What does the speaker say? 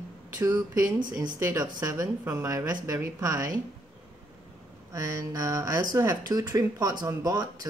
2 pins instead of 7 from my Raspberry Pi. And I also have 2 Trimpots on board to